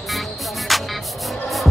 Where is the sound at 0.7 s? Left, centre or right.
Centre.